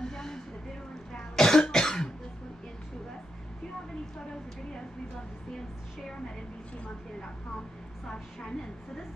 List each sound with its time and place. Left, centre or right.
0.0 s vehicle: centre
1.1 s cough: centre
8.1 s a woman's voice: centre